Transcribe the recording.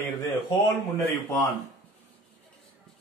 Whole முன்னறிவிப்பான்.